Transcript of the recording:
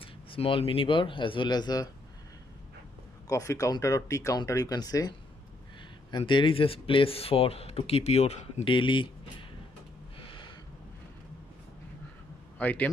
Small minibar as well as a coffee counter or tea counter, you can say. And there is a place for to keep your daily items.